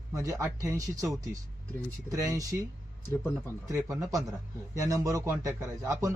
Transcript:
म्हणजे 8834 83 83 53 15. 53 15 हो. या नंबरवर कॉन्टॅक्ट करायचा आपण.